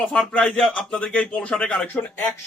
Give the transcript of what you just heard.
Offer প্রাইজে আপনাদেরকে এই পোলো শার্টের কালেকশন।